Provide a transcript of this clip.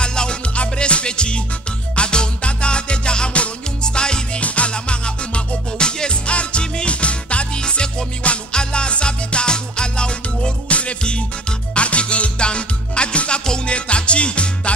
Ala un mu abi respeki. A don dada de dya, a moro nyun styling. Ala man nanga uma opo un yesi arki mi. Tadi se komi wanu ala sabi taku ala un mu hori unsrefi. Artikel dan, a Dyuka kownu e taki.